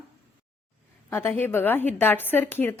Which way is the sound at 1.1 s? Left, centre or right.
Left.